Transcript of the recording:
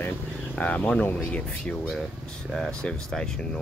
I normally get fuel at a service station.